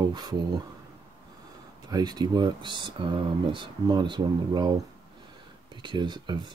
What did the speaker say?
For the Hastyworks, it's -1 on the roll because of